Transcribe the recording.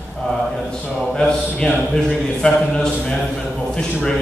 And so that's, again, measuring the effectiveness of management of both fishery